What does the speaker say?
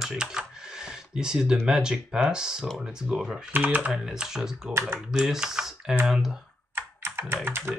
This is the magic path. So let's go over here and let's just go like this and like this.